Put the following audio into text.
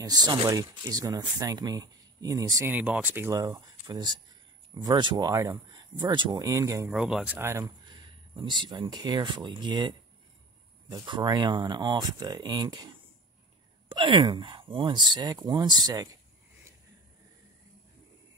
And somebody is going to thank me in the insanity box below for this virtual item, virtual in-game Roblox item. Let me see if I can carefully get the crayon off the ink. Boom! One sec, one sec.